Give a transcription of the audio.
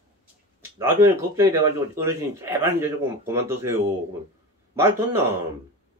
나중에 걱정이 돼가지고 어르신 제발 이제 조금 그만 드세요. 말 듣나?